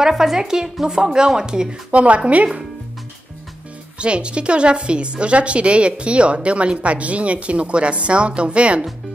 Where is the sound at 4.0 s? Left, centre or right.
Right.